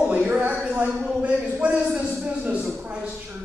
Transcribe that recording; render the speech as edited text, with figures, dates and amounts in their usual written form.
You're acting like little babies. What is this business of Christ Church?